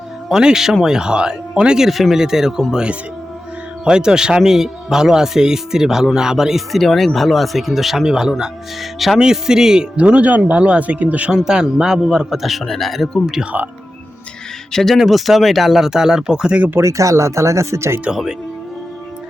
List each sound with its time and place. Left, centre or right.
0.3 s a man's voice: centre
13.4 s speech: right
14.7 s a man's voice: centre
16.8 s speech: right